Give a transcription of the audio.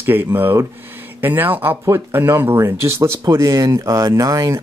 Escape mode. And now I'll put a number in. Just let's put in 9.